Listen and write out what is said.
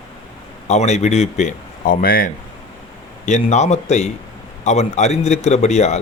அவனை விடுவிப்பேன். ஆமென். என் நாமத்தை அவன் அறிந்திருக்கிறபடியால்.